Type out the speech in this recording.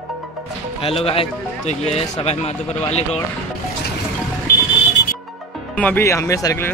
Hello guys, तो ये है सवाई माधोपुर वाली रोड। हम अभी हमें सर्किल।